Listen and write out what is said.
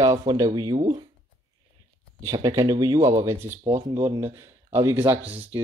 Von der Wii U. Ich habe ja keine Wii U, aber wenn sie es porten würden, ne? Aber wie gesagt, das ist die.